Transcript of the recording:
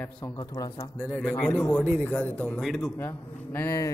Song का थोड़ा सा। नहीं, डेमो नहीं, बॉडी दिखा देता हूँ मैं। बीट दूँ? क्या? नहीं।